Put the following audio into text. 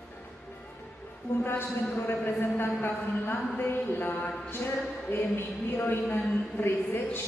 Punctaj pentru reprezentanta Finlandei la cer, Emi Piiroinen, 30.